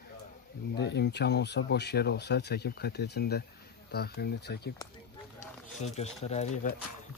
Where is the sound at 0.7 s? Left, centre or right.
Left.